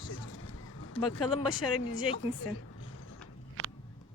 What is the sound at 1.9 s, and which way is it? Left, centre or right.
A woman's voice, left.